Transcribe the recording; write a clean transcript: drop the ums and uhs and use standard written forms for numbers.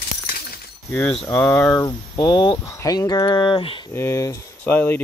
Here's our bolt hanger. Is slightly